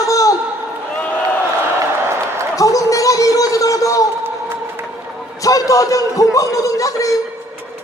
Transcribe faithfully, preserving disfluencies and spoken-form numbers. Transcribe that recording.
여러분, 건국 내각이 이루어지더라도 철도 등 공공노동자들이.